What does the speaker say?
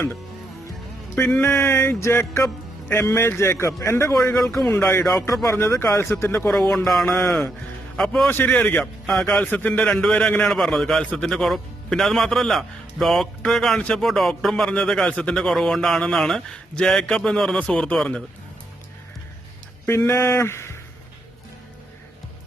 പിന്നെ Jacob MA Jacob, എന്റെ കോഴികൾക്കും ഉണ്ടായി, ഡോക്ടർ പറഞ്ഞത് കാൽസ്യത്തിന്റെ കുറവ് കൊണ്ടാണ്. അപ്പോ ശരിയായിരിക്കാം, കാൽസ്യത്തിന്റെ രണ്ടുപേരും അങ്ങനെയാണ് പറഞ്ഞത്, കാൽസ്യത്തിന്റെ കുറവ്. പിന്നെ അത് മാത്രമല്ല, ഡോക്ടറെ കാണിച്ചപ്പോ ഡോക്ടറും പറഞ്ഞത് കാൽസ്യത്തിന്റെ കുറവ് കൊണ്ടാണെന്നാണ് ജേക്കബ് എന്ന് പറഞ്ഞ സുഹൃത്ത് പറഞ്ഞത്. പിന്നെ.